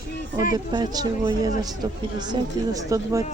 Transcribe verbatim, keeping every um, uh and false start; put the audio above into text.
Оде печиво є за сто п'ятдесят і за сто двадцять.